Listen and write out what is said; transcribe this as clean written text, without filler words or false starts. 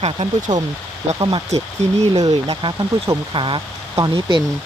ค่ะท่านผู้ชมแล้วก็มาเก็บที่นี่เลยนะคะ ท่านผู้ชมคะตอนนี้เป็น